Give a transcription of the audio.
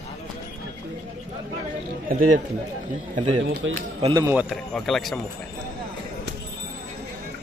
ఎంత చెప్తున్నా? ఎంత చెప్తున్నా? 130, 1,30,000.